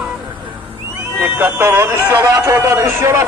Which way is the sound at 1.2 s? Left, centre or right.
Right.